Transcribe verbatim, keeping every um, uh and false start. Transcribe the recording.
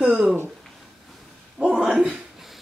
Two. One.